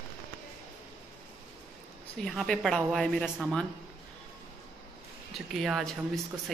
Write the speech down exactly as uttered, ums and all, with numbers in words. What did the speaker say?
तो यहाँ पे पड़ा हुआ है मेरा सामान, जो कि आज हम इसको सही।